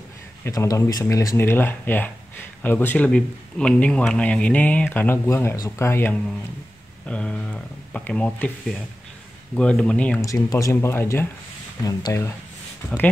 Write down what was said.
Ya teman-teman bisa milih sendirilah ya. Kalau gue sih lebih mending warna yang ini karena gue nggak suka yang pakai motif ya. Gue demennya yang simple-simple aja, nyantai lah. Oke.